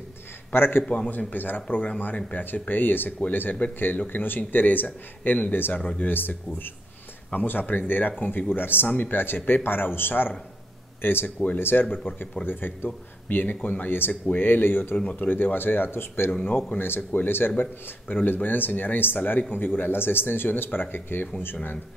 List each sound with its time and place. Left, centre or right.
0.5 s speech: left
0.8 s speech: left
1.1 s speech: left
5.8 s speech: left
6.0 s speech: left
11.3 s speech: left
11.6 s speech: left